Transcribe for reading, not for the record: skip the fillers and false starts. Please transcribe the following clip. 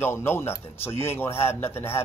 Don't know nothing. So you ain't gonna have nothing to have.